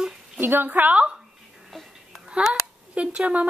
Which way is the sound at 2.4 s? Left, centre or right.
Right.